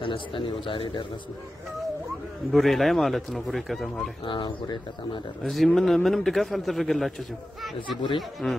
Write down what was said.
ተነስተን ይኸው ዛሬ ደረስን። ቡሬ ላይ ማለት ነው። ቡሬ ከተማ ላይ። አዎ፣ ቡሬ ከተማ ደረስን። እዚህ ምንም ድጋፍ አልተደረገላቸው እዚህ ቡሬ።